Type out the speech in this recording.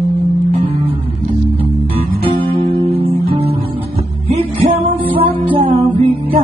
He came on flat down, he.